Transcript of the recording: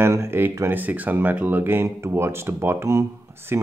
And 826 on metal again towards the bottom.